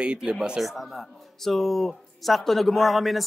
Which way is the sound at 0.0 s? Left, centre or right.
Centre.